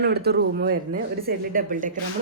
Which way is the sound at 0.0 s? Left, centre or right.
Right.